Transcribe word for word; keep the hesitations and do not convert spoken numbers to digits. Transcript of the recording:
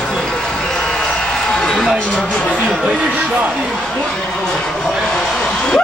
You're not even gonna get to see it. Take a shot.